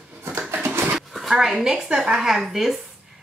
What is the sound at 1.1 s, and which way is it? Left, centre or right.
A woman's voice, centre.